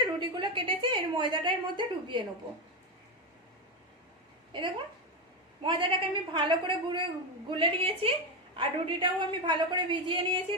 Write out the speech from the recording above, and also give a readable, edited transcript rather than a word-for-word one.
রুটিগুলো কেটেছি, এর ময়দাটার মধ্যে ডুবিয়ে নেবো। এই দেখুন, ময়দাটাকে আমি ভালো করে গুলে নিয়েছি আর রুটিটাও আমি ভালো করে ভিজিয়ে নিয়েছি।